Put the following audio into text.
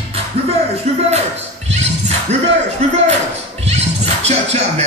Reverse, reverse. Reverse, reverse. Cha-cha now.